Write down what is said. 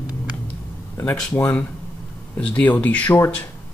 The next one is DOD short.